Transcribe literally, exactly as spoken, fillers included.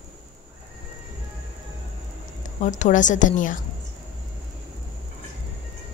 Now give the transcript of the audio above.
और थोड़ा सा धनिया।